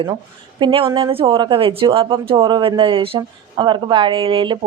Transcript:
പിന്നെ ഒന്നൊന്ന് ചോറൊക്കെ വെച്ചു. അപ്പം ചോറ് വെന്ത ശേഷം അവർക്ക് വാഴയിലയിൽ.